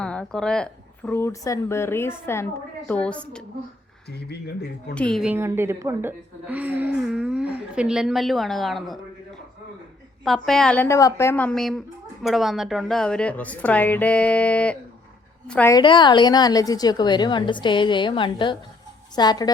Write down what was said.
കുറേ fruits and berries and toast. ടിവിയും കണ്ടിരിപ്പുണ്ട്. Finland മല്ലുവാണ് കാണുന്നത്. പപ്പയും അലന്റെ പപ്പയും മമ്മിയും ഇവിടെ വന്നിട്ടുണ്ട്. അവർ ഫ്രൈഡേ അളിയനോ അല്ല ചേച്ചിയൊക്കെ വരും. എന്നിട്ട് സ്റ്റേ ചെയ്യും. എന്നിട്ട് സാറ്റർഡേ.